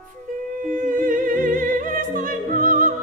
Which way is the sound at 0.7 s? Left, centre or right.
Right.